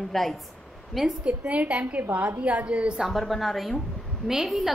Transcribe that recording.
Rice. Means कितने time के बाद ही आज सांभर बना रही हूँ। मैं भी।